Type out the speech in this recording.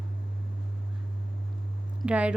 Dry.